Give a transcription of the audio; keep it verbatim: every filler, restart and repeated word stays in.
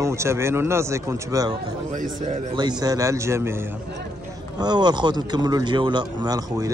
متابعين الناس يكون تباعوا. الله يسهل. الله يسهل على الجميع يا رب. ها هو الخوت نكملوا الجولة مع الخويلات.